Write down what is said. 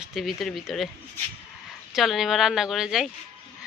ভিতরে ভিতরে। চলেন এবার রান্না করে যাই।